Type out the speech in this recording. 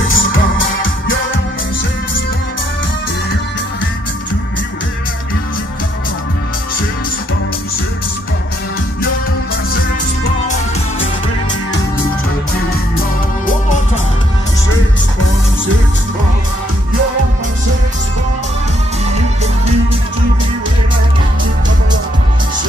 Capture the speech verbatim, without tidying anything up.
Sex bomb, you're my sex bomb. You can hand it to me when I need to come on. Sex bomb, sex bomb, you're my sex bomb. And baby, you can turn me on. One more time. Sex bomb, sex bomb, you're my sex bomb. You can give it to me when I need to come along.